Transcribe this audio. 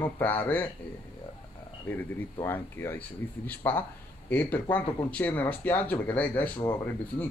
Prenotare, avere diritto anche ai servizi di spa. E per quanto concerne la spiaggia, perché lei adesso avrebbe finito.